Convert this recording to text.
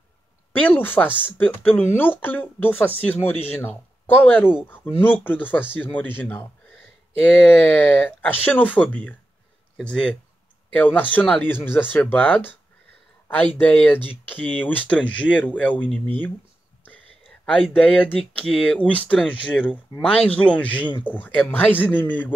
Pelo núcleo do fascismo original. Qual era o núcleo do fascismo original? É a xenofobia. Quer dizer, é o nacionalismo exacerbado, a ideia de que o estrangeiro é o inimigo, a ideia de que o estrangeiro mais longínquo é mais inimigo.